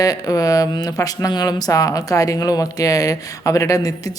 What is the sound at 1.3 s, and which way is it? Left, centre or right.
Speech, left.